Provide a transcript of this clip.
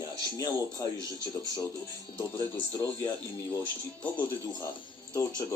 Śmiało pchaj życie do przodu. Dobrego zdrowia i miłości, pogody ducha. To, czego